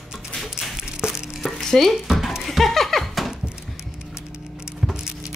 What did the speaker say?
See?